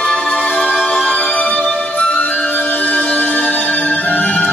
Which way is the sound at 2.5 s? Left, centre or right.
Left.